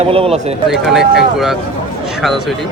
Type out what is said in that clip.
Available আছে। এখানে এক জোড়া সাদা সুইটি।